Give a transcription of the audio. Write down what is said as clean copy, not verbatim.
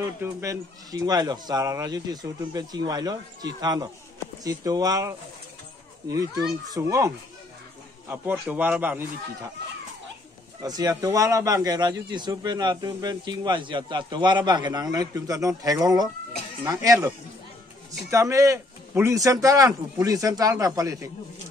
Atum pen chingvailo, Sar Raju Tisso atum pen chingvailo, chethanlo. Si tovar nelitum sung-ong apot tovar abang neli pitha. Lasi atovar abang ke Raju Tisso pen atum pen chingvai si atovar abang ke nangtum ta non theklonglo, nang-etlo. Sitame polling center an pu, polling center nangpale thek.